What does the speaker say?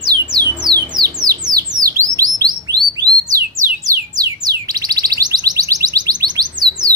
(no speech)